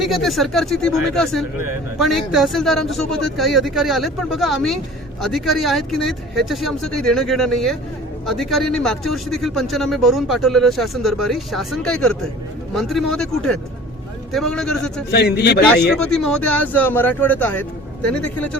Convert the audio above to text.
ठीक आहे, ते सरकारची ती भूमिका असेल, पण एक तहसीलदार आमच्या सोबत आहेत, काही अधिकारी आलेत. पण बघा, आम्ही अधिकारी आहेत की नाहीत ह्याच्याशी आमचं काही देणं घेणं नाहीये. अधिकाऱ्यांनी मागच्या वर्षी देखील पंचनामे भरून पाठवलेलं शासन दरबारी. शासन काय करतंय, मंत्री महोदय कुठे आहेत ते बघणं गरजेचं आहे. राष्ट्रपती महोदय आज मराठवाड्यात आहेत, त्यांनी देखील याच्यावर.